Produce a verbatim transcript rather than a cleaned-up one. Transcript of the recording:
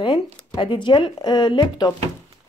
هذه ديال آه، لابتوب.